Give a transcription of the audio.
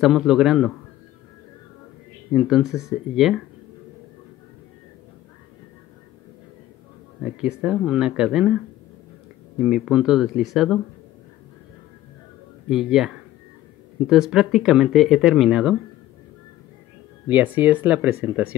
Estamos logrando. Entonces ya, aquí está una cadena y mi punto deslizado y ya. Entonces prácticamente he terminado y así es la presentación.